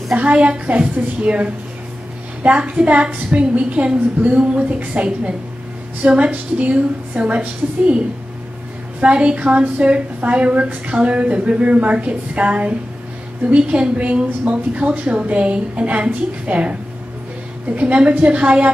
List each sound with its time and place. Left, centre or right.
0.1 s a woman's voice: right
9.0 s a woman's voice: right
17.7 s a woman's voice: right